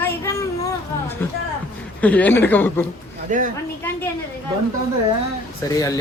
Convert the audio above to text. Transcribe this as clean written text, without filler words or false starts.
ಏನ್ ಹಿಡ್ಕೋಬೇಕು? ಅದೇ ಬಂತಂದ್ರೆ. ಸರಿ, ಅಲ್ಲಿ.